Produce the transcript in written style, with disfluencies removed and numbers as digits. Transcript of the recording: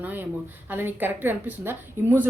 ఏమో. అలా నీకు కరెక్ట్గా అనిపిస్తుందా? ఇమ్ము?